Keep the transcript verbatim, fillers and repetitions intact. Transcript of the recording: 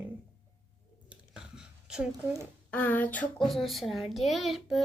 Çünkü aa, çok uzun sürer diye böyle.